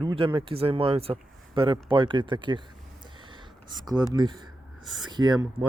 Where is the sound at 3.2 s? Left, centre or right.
Centre.